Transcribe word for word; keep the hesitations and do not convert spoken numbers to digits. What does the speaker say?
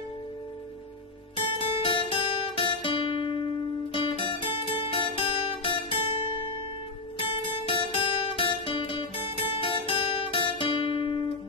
(no speech)